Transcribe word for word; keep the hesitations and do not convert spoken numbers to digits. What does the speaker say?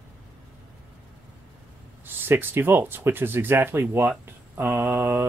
sixty volts, which is exactly what uh,